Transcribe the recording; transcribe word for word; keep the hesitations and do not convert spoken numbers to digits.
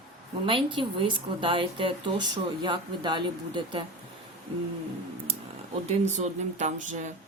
Моментів ви складаєте то, що як ви далі будете м, один з одним там вже.